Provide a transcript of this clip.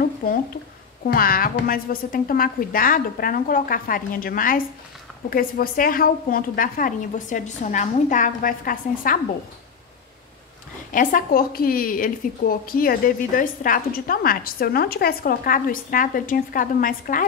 No ponto com a água, mas você tem que tomar cuidado para não colocar farinha demais, porque se você errar o ponto da farinha e você adicionar muita água, vai ficar sem sabor. Essa cor que ele ficou aqui é devido ao extrato de tomate. Se eu não tivesse colocado o extrato, ele tinha ficado mais claro.